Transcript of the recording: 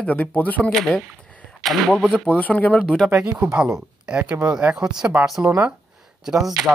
যদি পজিশন গেমে আমি বলবো যে পজিশন গেমের দুইটা প্যাকই খুব ভালো। এক হচ্ছে বার্সেলোনা, যেটা হচ্ছে।